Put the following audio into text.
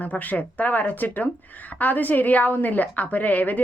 പക്ഷെ എത്ര വരച്ചിട്ടും അത് ശരിയാവുന്നില്ല. അപ്പൊ രേവതി